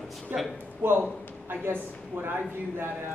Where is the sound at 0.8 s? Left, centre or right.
Right.